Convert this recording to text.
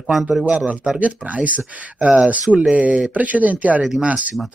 Quanto riguarda il target price, sulle precedenti aree di massima.